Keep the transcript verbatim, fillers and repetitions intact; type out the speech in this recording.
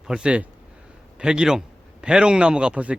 벌써 백일홍, 배롱나무가 벌써.